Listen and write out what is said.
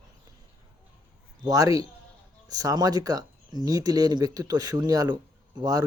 వారి సామాజిక నీతి లేని వ్యక్తిత్వ శూన్యాలు. వారు.